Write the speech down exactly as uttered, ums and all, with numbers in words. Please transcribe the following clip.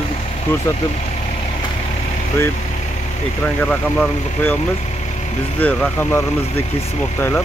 Ko'rsatib qo'yib, ekranga raqamlarimizni qo'yamiz. Bizni raqamlarimizni kesib olib.